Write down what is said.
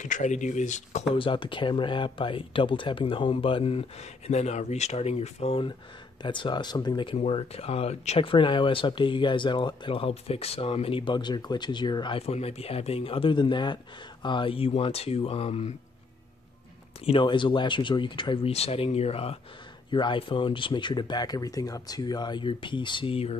Could try to do is close out the camera app by double tapping the home button and then restarting your phone. That's something that can work. Check for an iOS update, you guys. That'll help fix any bugs or glitches your iPhone might be having. Other than that, you want to, as a last resort, you could try resetting your iPhone. Just make sure to back everything up to your PC.